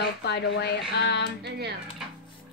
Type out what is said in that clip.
By the way, I know.